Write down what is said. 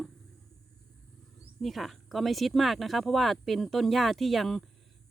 นี่ค่ะ ก็ไม่ชิดมากนะคะ เพราะว่าเป็นต้นหญ้าที่ยัง